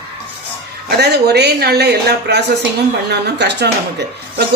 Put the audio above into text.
அதாவது ஒரே நாளில் எல்லா ப்ராசஸிங்கும் பண்ணோன்னா கஷ்டம் நமக்கு. இப்போ.